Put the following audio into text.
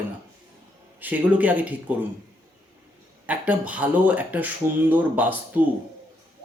না, সেগুলোকে আগে ঠিক করুন। একটা ভালো, একটা সুন্দর বাস্তু।